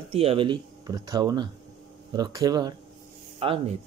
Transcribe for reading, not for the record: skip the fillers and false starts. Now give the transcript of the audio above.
ચાલતી આવેલી પ્રથાઓના રખેવાળ આ નેતા.